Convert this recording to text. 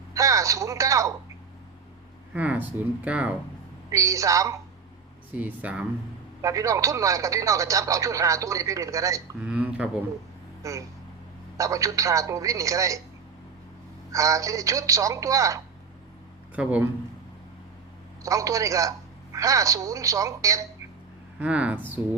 509 509 43 43 แต่พี่น้องทุนหน่อยกับพี่น้องก็จับเอาชุดหาตัวนี้พี่เล่นก็ได้ อืมครับผม จับเอาชุดหาตัววิ่งนี่ก็ได้ ทีนี้ชุดสองตัว ครับผม สองตัวนี่ก็5027 50